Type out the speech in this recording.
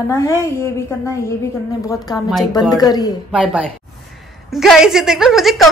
है, ये भी करना है, ये भी करना है, बहुत काम है, चल बंद करिए। Bye bye. Guys ये देखना मुझे।